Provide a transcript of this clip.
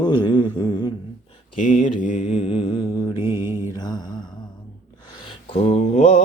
기르리라. 구원.